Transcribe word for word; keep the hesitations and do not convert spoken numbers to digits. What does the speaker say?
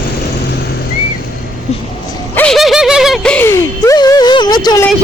আমরা চলে।